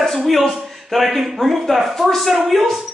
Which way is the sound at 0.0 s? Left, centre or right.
Centre.